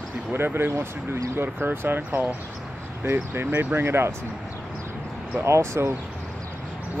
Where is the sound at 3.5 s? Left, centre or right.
Right.